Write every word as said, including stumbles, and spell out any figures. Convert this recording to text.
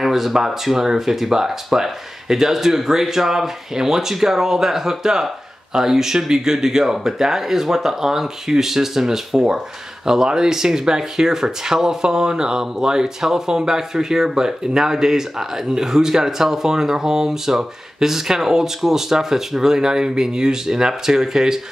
Was about two hundred fifty bucks, but it does do a great job. And once you've got all that hooked up, uh, you should be good to go. But that is what the OnCue system is for. A lot of these things back here for telephone, um, a lot of your telephone back through here, but nowadays, uh, who's got a telephone in their home? So this is kind of old school stuff that's really not even being used in that particular case.